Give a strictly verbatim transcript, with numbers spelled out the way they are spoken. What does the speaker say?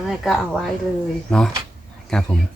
แม่ก็เอาไว้เลย เนาะ ครับผม